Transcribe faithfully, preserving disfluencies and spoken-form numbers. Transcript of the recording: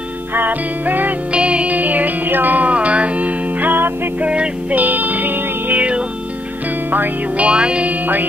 Happy birthday, dear John. Happy birthday to you. Are you one? Are you